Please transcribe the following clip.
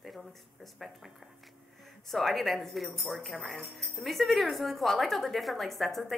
They don't respect my craft. So I need to end this video before the camera ends. The music video is really cool. I liked all the different like sets that they